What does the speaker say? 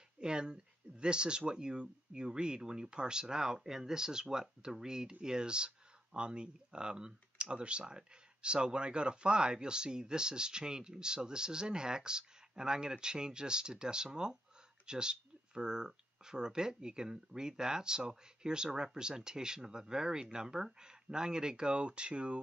And this is what you read when you parse it out, and this is what the read is on the other side. So when I go to 5, you'll see this is changing. So this is in hex, and I'm going to change this to decimal just for a bit. You can read that. So here's a representation of a varied number. Now I'm going to go to